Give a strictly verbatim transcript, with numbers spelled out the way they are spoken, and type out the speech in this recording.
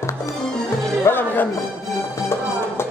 بلا مغني.